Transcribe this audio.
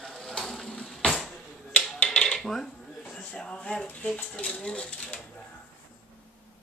What? I said, I'll have it fixed in a minute.